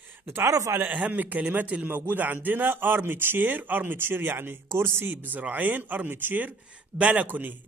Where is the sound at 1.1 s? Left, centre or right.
Right.